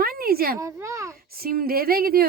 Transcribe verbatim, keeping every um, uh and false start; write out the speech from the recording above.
Anneciğim? Evet. Şimdi eve gidiyoruz.